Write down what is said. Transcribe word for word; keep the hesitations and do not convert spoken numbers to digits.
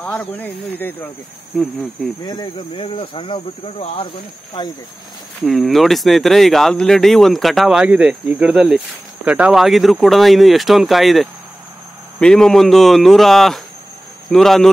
ಆರು ಗೊನೆ ಇನ್ನೂ ಇದೆ ಇದ್ರೊಳಗೆ. ಹ್ಮ್ ಹ್ಮ್ ಹ್ಮ್ ಮೇಲೆ ಈಗ ಮೇಗಳ ಸಣ್ಣ ಬಿಟ್ಕೊಂಡು ಆರು ಗೊನೆ ಕಾಯಿದೆ. ಹ್ಮ್ ನೋಡಿ ಸ್ನೇಹಿತರೆ, ಈಗ ಆಲ್ರೆಡಿ ಒಂದು ಕಟಾವ್ ಆಗಿದೆ ಈ ಗಿಡದಲ್ಲಿ. ಕಟಾವ್ ಆಗಿದ್ರು ಕೂಡ ಇನ್ನು ಎಷ್ಟೊಂದು ಕಾಯಿದೆ. ಮಿನಿಮಮ್ ಒಂದು ನೂರ ನೂರ ನೂರ.